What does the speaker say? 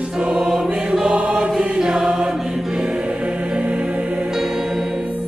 Что мелодия небес.